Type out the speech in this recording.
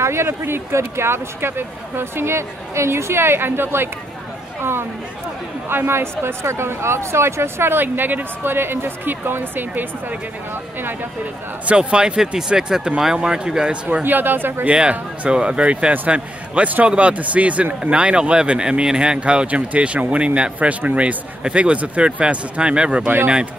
Abby had a pretty good gap, but she kept pushing it, and usually I end up like, my splits start going up, so I just try to like negative split it and just keep going the same pace instead of giving up, and I definitely did that. So 5:56 at the mile mark you guys were? Yeah, that was our first mile. So a very fast time. Let's talk about the season. 9:11 at Manhattan College Invitational, winning that freshman race. I think it was the third fastest time ever by a ninth